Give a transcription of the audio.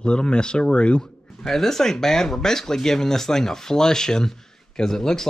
Little Misseroo. Hey, this ain't bad. We're basically giving this thing a flushing because it looks